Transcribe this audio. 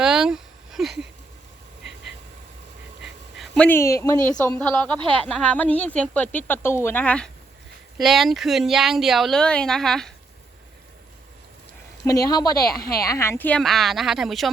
ง มื้อนี้สมทะเลาะกับแพะนะคะมันนี้ยินเสียงเปิดปิดประตูนะคะ แลนคืนอย่างเดียวเลยนะคะ มื้อนี้เฮาบ่ได้ให้อาหารเทียมอานะคะท่านผู้ชม